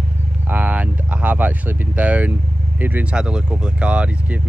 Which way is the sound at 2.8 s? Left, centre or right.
Centre.